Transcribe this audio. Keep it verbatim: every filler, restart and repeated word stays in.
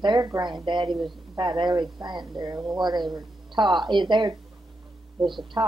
Their granddaddy was about Alexander or whatever, Todd. There was a Todd.